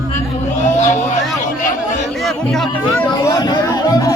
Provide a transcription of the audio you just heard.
นี่ผมชอบตรงนี้